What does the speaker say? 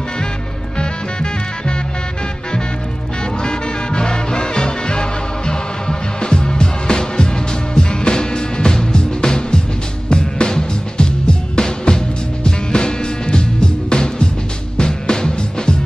(no speech)